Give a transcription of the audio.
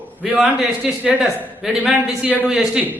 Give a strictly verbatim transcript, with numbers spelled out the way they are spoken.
We want S T status. We demand B C A to S T.